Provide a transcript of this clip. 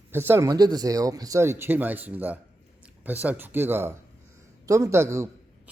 뱃살 먼저 드세요. 뱃살이 제일 맛있습니다. 뱃살 두께가 좀 이따 그.